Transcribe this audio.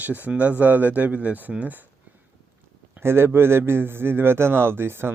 Karşısında zarar edebilirsiniz. Hele böyle bir zirveden aldıysanız.